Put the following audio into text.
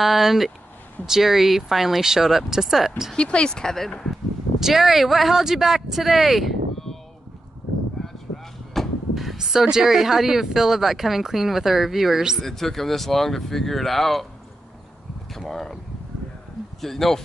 And Jerry finally showed up to set. He plays Kevin. Jerry, what held you back today? So Jerry, how do you feel about coming clean with our viewers? It took him this long to figure it out. Come on. No.